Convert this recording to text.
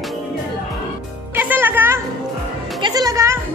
कैसा लगा? कैसा लगा?